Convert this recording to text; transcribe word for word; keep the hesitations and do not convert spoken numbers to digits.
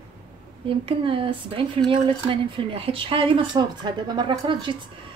يمكن سبعين في المية ولا ثمانين في المية، حيت شحال هادي ما صوبتها. دابا مرة أخرى جيت.